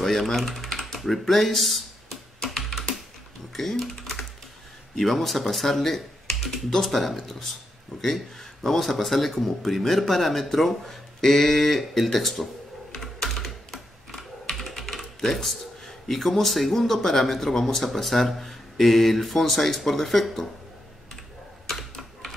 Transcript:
Va a llamar replace, ok, y vamos a pasarle dos parámetros, ok. Vamos a pasarle como primer parámetro el texto, text, y como segundo parámetro vamos a pasar el font size por defecto.